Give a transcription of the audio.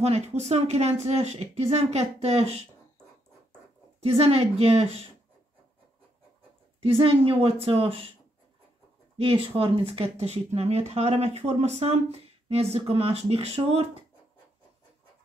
Van egy 29-es, egy 12-es, 11-es, 18-as és 32-es, itt nem jött három egyforma szám. Nézzük a második sort.